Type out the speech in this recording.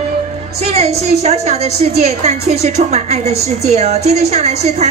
虽然是小小的世界，但却是充满爱的世界哦。接着下来是台。